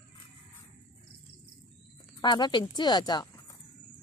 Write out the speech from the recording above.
ปาดไว้เป๋นเจื้อเจ้า